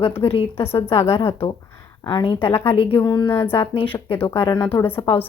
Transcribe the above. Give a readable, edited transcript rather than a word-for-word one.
घरी तसंच जागा राहतो आणि त्याला खाली घेऊन जात नाही शक्यतो, कारण थोडंसं पावसाळ्यात.